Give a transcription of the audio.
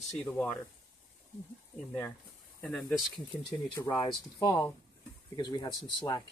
See the water in there. And then this can continue to rise and fall because we have some slack.